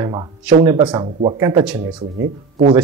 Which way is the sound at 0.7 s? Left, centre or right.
Centre.